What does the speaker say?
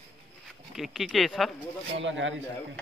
के के छ? तल झारिसक्यो।